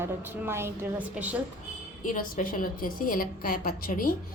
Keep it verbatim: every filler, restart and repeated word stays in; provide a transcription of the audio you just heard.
మా ఇంటి స్పెషల్. ఈరోజు స్పెషల్ వచ్చేసి ఎలక్కాయ పచ్చడి.